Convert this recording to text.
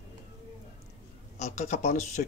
Arka kapağını